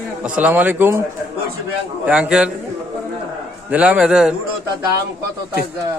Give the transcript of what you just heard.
আসসালামু আলাইকুম আঙ্কেল, দিলাম এদের। দাম কত?